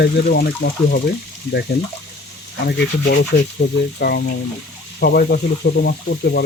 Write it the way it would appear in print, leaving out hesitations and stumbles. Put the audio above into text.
সাইজেরও অনেক মাছই হবে। দেখেন অনেকে একটু বড় সাইজ খোঁজে, কারণ সবাই তো আসলে ছোট মাছ করতে পারে।